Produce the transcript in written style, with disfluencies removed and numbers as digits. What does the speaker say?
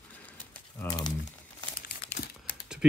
To